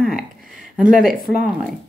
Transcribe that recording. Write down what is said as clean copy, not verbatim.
Back and let it fly.